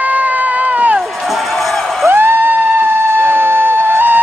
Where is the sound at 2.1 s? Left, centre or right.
Right.